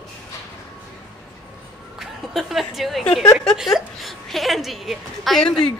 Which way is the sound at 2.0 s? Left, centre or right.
Centre.